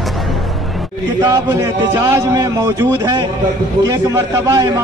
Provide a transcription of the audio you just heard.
किताबुल एहतिजाज में मौजूद है कि एक मर्तबा।